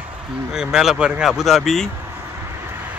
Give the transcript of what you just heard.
மேலே பாருங்க அபுதாபி.